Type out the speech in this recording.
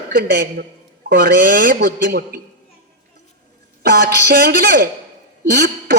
ഉണ്ടായിരുന്നു. കൊറേ ബുദ്ധിമുട്ടി. പക്ഷേങ്കില് ഈ